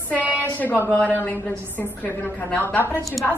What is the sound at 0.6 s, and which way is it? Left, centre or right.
A woman's voice, left.